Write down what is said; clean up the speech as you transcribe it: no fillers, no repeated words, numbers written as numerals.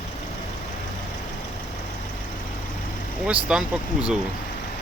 Ось стан по кузову.